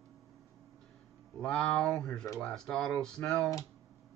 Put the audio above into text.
Lau, here's our last auto, Snell.